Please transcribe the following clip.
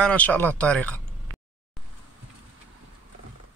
معنا ان شاء الله الطريقة.